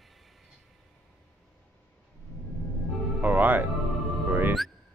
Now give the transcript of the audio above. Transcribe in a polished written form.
Alright, we're in.